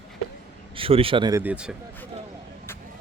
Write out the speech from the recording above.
সরিষা নেড়ে দিয়েছে।